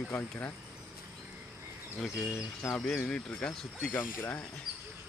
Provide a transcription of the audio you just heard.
காமிக்கிறேன் உங்களுக்கு. நான் அப்படியே நின்றுட்டு இருக்கேன், சுற்றி காமிக்கிறேன்.